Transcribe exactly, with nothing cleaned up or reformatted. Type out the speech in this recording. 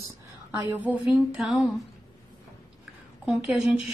Aí eu vou vir, então, com o que a gente